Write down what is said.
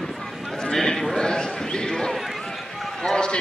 That's Manny Perez, Cathedral. Carlos.